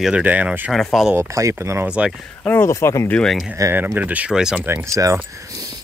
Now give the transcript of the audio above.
The other day, and I was trying to follow a pipe, and then I was like, I don't know what the fuck I'm doing, and I'm gonna destroy something. So.